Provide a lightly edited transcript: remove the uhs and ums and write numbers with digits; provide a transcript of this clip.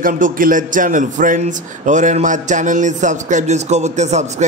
Welcome to killer channel. Friends, ఎవరైనా మా ఛానల్ని సబ్స్క్రైబ్ చేసుకోకపోతే సబ్స్క్రైబ్.